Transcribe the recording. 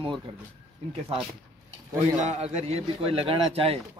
और कर दे इनके साथ ही। कोई ना, अगर ये भी कोई लगाना चाहे।